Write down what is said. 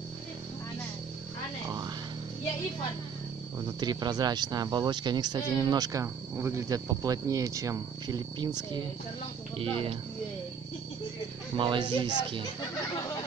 Внутри прозрачная оболочка. Они, кстати, немножко выглядят поплотнее, чем филиппинские и малазийские.